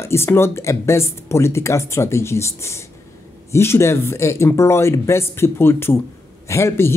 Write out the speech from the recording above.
Is not a best political strategist. He should have employed best people to help.